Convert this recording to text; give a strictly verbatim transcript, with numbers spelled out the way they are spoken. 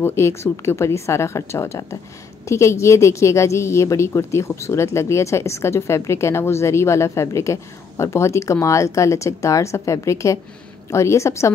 वो एक सूट के ऊपर ही सारा ख़र्चा हो जाता है। ठीक है, ये देखिएगा जी, ये बड़ी कुर्ती खूबसूरत लग रही है। अच्छा, इसका जो फैब्रिक है ना वो ज़री वाला फैब्रिक है और बहुत ही कमाल का लचकदार सा फैब्रिक है। और ये सब।